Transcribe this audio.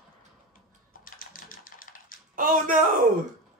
Oh no!